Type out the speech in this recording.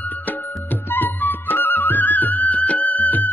(no speech)